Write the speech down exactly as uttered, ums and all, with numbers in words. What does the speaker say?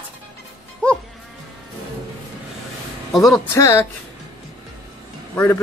Woo. A little tack right up.